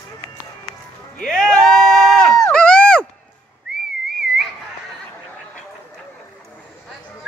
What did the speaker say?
Yeah! Woo!